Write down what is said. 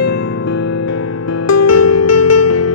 (no speech)